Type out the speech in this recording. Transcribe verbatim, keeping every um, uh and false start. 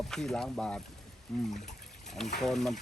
ที่ล้างบาตรอืมอันโคนมัน